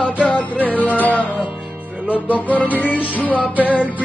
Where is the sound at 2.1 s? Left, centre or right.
Left.